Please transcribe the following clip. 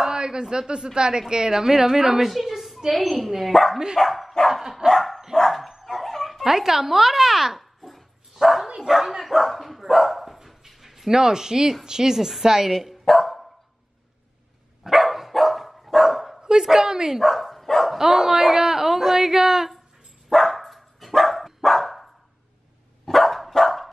Ay, con su tarequera. Mira, mira, mira. How is she just staying there? Ay, Camora. She's only doing that because Cooper. No, she's excited. Who's coming? Oh my God, oh my God.